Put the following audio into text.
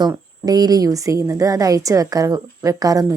Daily use ചെയ്യുന്നത്. അത് അഴിച്ച് വെക്കാറൊന്നും.